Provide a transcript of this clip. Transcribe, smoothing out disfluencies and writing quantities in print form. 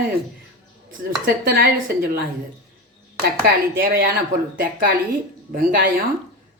செத்த நாள் செஞ்சிடலாம். இது தக்காளி தேவையான பொருள்: தக்காளி, வெங்காயம்.